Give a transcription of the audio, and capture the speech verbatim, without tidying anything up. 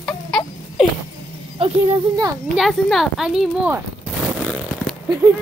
Okay, that's enough. That's enough. I need more.